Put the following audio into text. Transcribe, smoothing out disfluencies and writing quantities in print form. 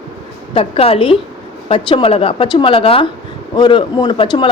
தக்காளி, பச்சை மிளகா ஒரு 3 பச்சை மிளகா.